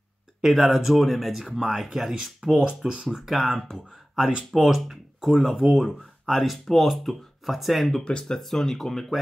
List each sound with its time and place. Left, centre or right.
0.4 s speech: centre
1.6 s speech: centre
1.9 s speech: centre
3.3 s speech: centre
8.0 s speech: left
8.3 s speech: centre